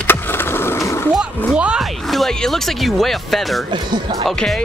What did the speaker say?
What? Why? Like, it looks like you weigh a feather, okay?